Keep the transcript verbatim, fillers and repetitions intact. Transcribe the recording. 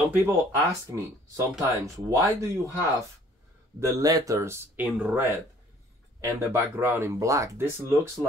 Some people ask me sometimes, why do you have the letters in red and the background in black? This looks like